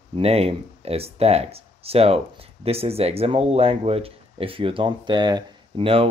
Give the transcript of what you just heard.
Name is tags. So this is the XML language. If you don't know.